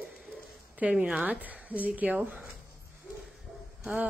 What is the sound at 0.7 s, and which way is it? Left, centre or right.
Speech, right.